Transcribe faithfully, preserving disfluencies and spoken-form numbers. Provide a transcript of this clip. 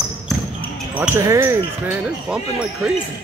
Watch your hands, man. It's bumping like crazy.